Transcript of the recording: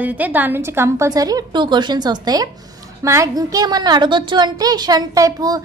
చదివితే దాని నుంచి కంపల్సరీ 2 క్వశ్చన్స్ వస్తాయి. ఇంకేమన్నా అడగొచ్చు అంటే షంట్ టైపు.